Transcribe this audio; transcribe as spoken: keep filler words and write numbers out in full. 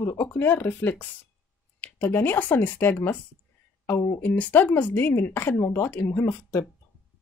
Ocular reflex. طب يعني إيه أصلا nystagmus؟ أو ال nystagmus دي من أحد الموضوعات المهمة في الطب.